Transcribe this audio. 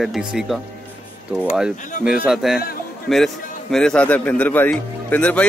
DC का। तो आज मेरे साथ है पिंदर भाई। पिंदर भाई।